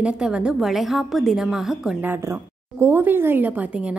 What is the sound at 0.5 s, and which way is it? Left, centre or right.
A woman's voice, centre.